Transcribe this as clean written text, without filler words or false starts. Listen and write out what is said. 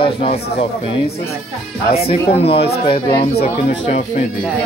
As nossas ofensas, assim como nós perdoamos a quem nos tem ofendido.